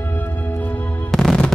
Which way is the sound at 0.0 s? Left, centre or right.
Left.